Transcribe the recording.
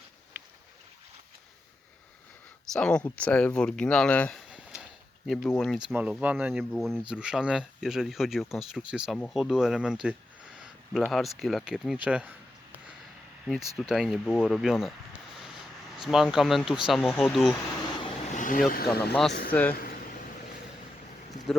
Samochód cały w oryginale, nie było nic malowane, nie było nic ruszane. Jeżeli chodzi o konstrukcję samochodu, elementy blacharskie, lakiernicze, nic tutaj nie było robione. Z mankamentów samochodu gniotka na masce.